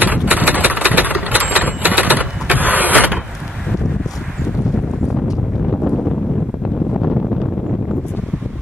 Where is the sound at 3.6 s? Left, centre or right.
Centre.